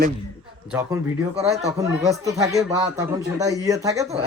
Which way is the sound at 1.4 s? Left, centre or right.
Centre.